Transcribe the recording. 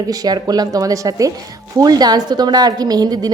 Share করলাম তোমাদের সাথে। ফুল ডান্স তো তোমরা আর কি মেহেন্দির দিনে।